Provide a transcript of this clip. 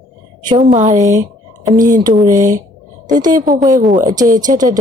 ယုတ်မာတယ်အမြင်တိုတယ်သေးသေးဖွဲဖွဲကိုအကျယ်ချဲ့တတ်။